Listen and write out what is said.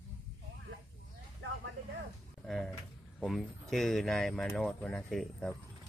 ผมชื่อนายมาโนชวรรณสิริครับ